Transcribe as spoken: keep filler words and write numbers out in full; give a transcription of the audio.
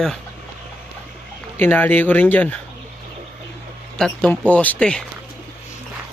Tinali ko rin dyan. Tatlong poste.